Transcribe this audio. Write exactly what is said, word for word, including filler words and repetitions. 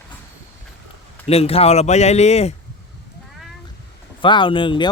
หนึ่งเข่าแล้วบ่ยายลี ฟ้าวหนึ่งเดี๋ยว